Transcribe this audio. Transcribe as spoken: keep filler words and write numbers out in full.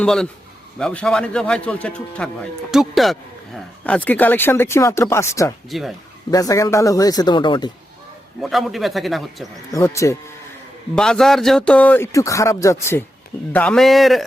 বলেন। ব্যবসা বাণিজ্য ভাই চলছে ঠিকঠাক ভাই। টুকটাক। হ্যাঁ। আজকে কালেকশন দেখছি মাত্র পাঁচটা। জি ভাই। বেচা কেন তাহলে হয়েছে তো মোটামুটি? মোটামুটি বেচা কেনা হচ্ছে ভাই। হচ্ছে। বাজার যেহেতু একটু খারাপ যাচ্ছে, দামের।